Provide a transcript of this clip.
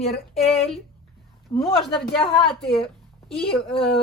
L. Можна вдягати і.